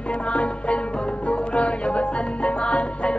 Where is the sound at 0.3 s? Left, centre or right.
Left.